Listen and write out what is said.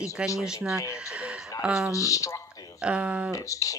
И, конечно,